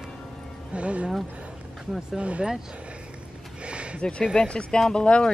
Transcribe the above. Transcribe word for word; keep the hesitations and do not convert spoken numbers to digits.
I don't know. You wanna sit on the bench? Is there two benches down below or